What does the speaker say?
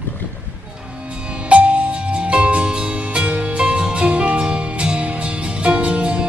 (no speech)